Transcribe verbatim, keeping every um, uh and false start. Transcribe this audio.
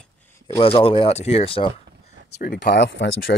It was all the way out to here, so it's a pretty big pile. Find some treasure.